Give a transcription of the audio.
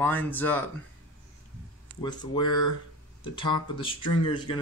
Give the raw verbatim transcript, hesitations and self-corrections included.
Lines up with where the top of the stringer is gonna